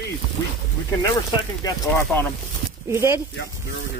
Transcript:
We can never second guess. Oh, I found them. You did? Yep, they're over here.